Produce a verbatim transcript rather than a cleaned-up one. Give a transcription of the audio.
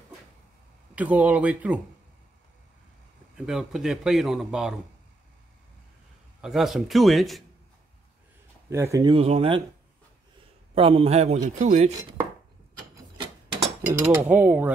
to go all the way through and be able to put that plate on the bottom. I got some two inch that I can use on that. Problem I'm having with the two inch, there's a little hole right.